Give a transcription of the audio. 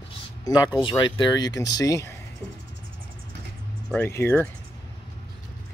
Knuckles right there, you can see right here.